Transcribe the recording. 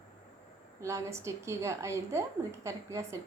ఇలాగ స్టిక్కీగా అయితే మనకి కరెక్ట్గా సెట్.